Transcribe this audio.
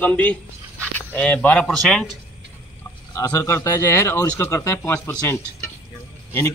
कम भी 12% असर करता है जहर, और इसका करता है 5%, यानी।